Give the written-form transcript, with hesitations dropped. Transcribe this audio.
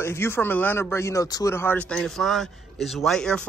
If you from Atlanta, bro, you know two of the hardest things to find is white Air Force.